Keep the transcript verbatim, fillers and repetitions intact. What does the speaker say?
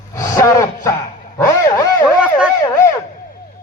शाहरुखचा. हो हो हो, हो, हो.